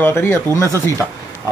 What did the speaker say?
Batería tú necesitas.